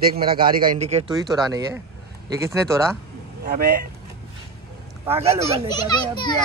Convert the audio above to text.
देख मेरा गाड़ी का इंडिकेटर तू ही तोड़ा नहीं है, ये किसने तोड़ा? अबे पागल हो गए क्या? अभी।